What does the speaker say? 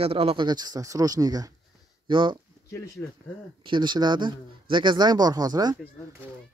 Aloqaga chiqsa, срочный ga yo Kelishiladi. Kelishiladi. Zakazlaring bor hozir, a? Zakazlar bor.